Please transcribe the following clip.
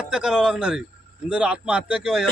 हत्या करावं लागणार आहे. जर आत्महत्या किंवा या.